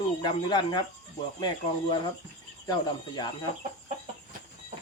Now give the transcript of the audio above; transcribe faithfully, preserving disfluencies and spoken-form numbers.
ลูกดำนิรันดร์ครับ บวกแม่กองรัวครับ เจ้าดำสยามครับ